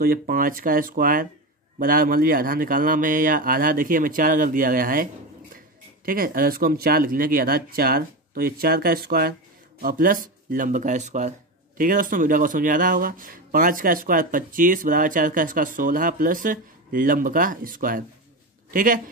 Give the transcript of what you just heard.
तो ये 5 का स्क्वायर बराबर, मान लीजिए आधार निकालना हमें, या आधार देखिए हमें 4 अगर दिया गया है, ठीक है, अगर इसको हम 4 लिख लें कि आधार 4, तो ये 4 का स्क्वायर और प्लस लंब का स्क्वायर। ठीक है दोस्तों, वीडियो को समझ में आ रहा होगा। 5 का स्क्वायर 25 बराबर 4 का स्क्वायर 16 प्लस लंब का स्क्वायर, ठीक है।